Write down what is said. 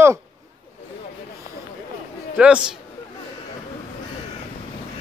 Gdje si?